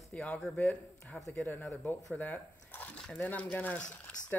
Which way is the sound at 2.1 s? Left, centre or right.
Left.